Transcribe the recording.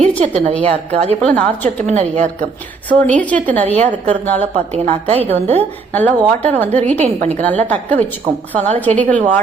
நீர்ச்சத்து நிறையா இருக்குது. அதே போல் நார்ச்சத்துமே நிறையா இருக்குது. ஸோ நீர்ச்சத்து நிறையா இருக்கிறதுனால பார்த்தீங்கன்னாக்கா இது வந்து நல்லா வாட்டரை வந்து ரீட்டைன் பண்ணிக்கும், நல்லா தக்க வச்சுக்கும். ஸோ அதனால் செடிகள்